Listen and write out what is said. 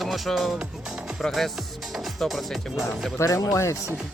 Думаю, що прогрес 100% буде. Все буде. Перемоги всі.